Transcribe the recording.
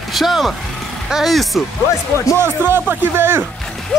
Chama! É isso! 2 pontinhos. Mostrou pra que veio!